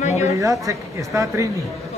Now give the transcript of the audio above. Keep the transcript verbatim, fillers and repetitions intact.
Movilidad está Trini.